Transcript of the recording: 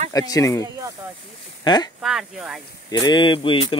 अच्छी नहीं हुई। हैं? अरे बुई तो।